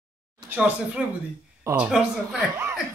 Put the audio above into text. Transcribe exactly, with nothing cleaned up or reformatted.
چهار صفره بودی. آه. چهار صفره.